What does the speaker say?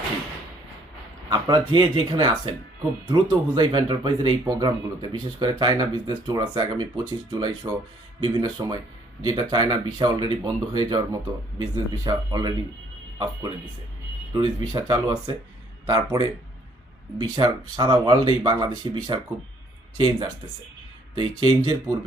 আপনারা যে যেখানে আছেন খুব দ্রুত হুজাইফ এন্টারপ্রাইজের এই প্রোগ্রামগুলোতে, বিশেষ করে China business tour আছে আগামী 25 জুলাই সহ বিভিন্ন সময়, যেটা China visa already বন্ধ হয়ে যাওয়ার মতো, business visa already of করে দিছে, ট্যুরিস্ট ভিসা চালু আছে। তারপরে ভিসার সারা ওয়ার্ল্ডেই বাংলাদেশি ভিসার খুব চেঞ্জ আসতেছে। তো এই চেঞ্জের পূর্বে।